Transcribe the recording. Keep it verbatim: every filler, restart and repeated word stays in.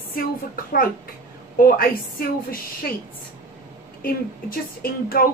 Silver cloak or a silver sheet in just engulf.